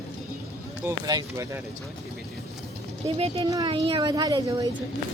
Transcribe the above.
બહુ પ્રાઇસ વધારે છે હો ટિબેટિયન. ટિબેટનનું અહીંયા વધારે જ હોય છે.